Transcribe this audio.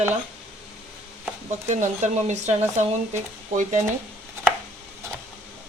त्याला बघते नंतर मग मिस्टरांना सांगून ते कोयत्याने.